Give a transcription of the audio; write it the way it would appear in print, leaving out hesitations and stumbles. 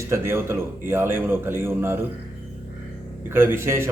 దేవతలు ఈ ఆలయంలో కలిగి ఉన్నారు. ఇక్కడ విశేష.